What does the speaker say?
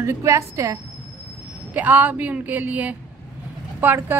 Request है कि आप भी उनके लिए पढ़कर।